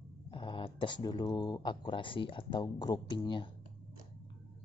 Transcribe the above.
Tes dulu akurasi atau groupingnya.